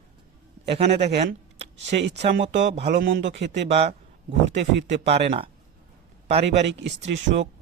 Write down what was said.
এখানে দেখেন, সে ইচ্ছামতো ভালো মন্দ খেতে বা ঘুরতে ফিরতে পারে না। পারিবারিক স্ত্রী সুখ।